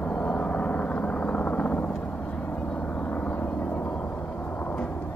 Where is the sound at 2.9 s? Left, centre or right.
Left.